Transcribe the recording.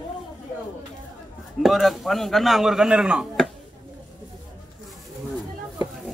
இங்க ஒரு கண்ணு, அங்க ஒரு கண்ணு இருக்கணும்.